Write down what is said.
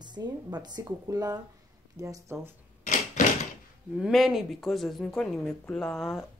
See, but sikukula just of many because nilikuwa nimekula.